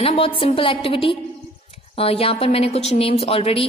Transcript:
ना, बहुत simple activity. यहाँ पर मैंने कुछ नेम्स ऑलरेडी।